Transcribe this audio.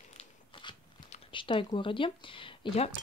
Читай городе. Я